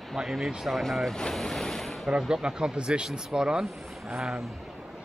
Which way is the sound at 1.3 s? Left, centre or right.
Centre.